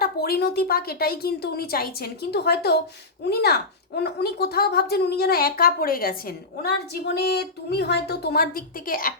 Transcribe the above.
পরিণতি পাক, এটাই কিন্তু উনি চাইছেন। কিন্তু হয়তো উনি না, উনি কোথাও ভাবছেন উনি যেন একা পড়ে গেছেন ওনার জীবনে। তুমি হয়তো তোমার দিক থেকে।